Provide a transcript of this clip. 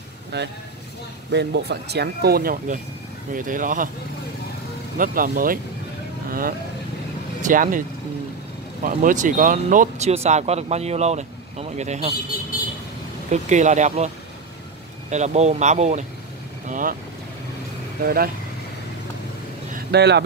Đây, bên bộ phận chén côn nha mọi người. Mọi người thấy rõ không? Rất là mới. Đó. Chén thì mới chỉ có nốt, chưa xài qua được bao nhiêu lâu này. Đó, mọi người thấy không? Cực kỳ là đẹp luôn. Đây là bô, má bô này. Đó. Rồi đây. Đây là.